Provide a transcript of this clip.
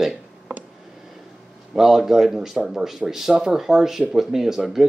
Well, I'll go ahead and start in verse 3. Suffer hardship with me as a good